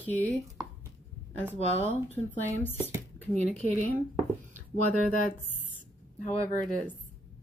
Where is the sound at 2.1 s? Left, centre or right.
Centre.